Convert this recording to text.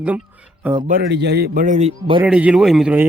એકદમ બરડી જાય, બરડી બરડી જેલું હોય મિત્રો.